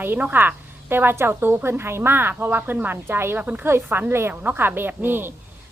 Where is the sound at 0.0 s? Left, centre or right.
Centre.